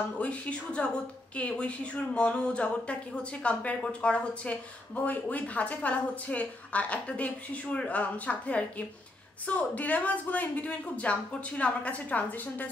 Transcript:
ওই শিশু জগৎকে, ওই শিশুর মনোজগৎটাকে হচ্ছে কম্পেয়ার করা হচ্ছে বা ওই ধাঁচে ফেলা হচ্ছে একটা দেব শিশুর সাথে আর কি। সো ডিলেমাসগুলো ইন বিটুইন খুব জাম্প করছিল। আমার কাছে ট্রানজিশনটা।